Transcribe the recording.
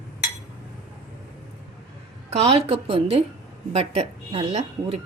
1/4 cup வந்து butter நல்லா உருக்கி.